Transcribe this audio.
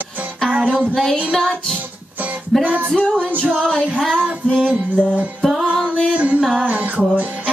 I don't play much, but I do enjoy having the ball in my court.